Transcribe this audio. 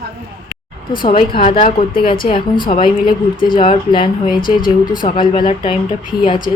তো সবাই খাওয়া দাওয়া করতে গেছে, এখন সবাই মিলে ঘুরতে যাওয়ার প্ল্যান হয়েছে, যেহেতু সকালবেলার টাইমটা ফ্রি আছে।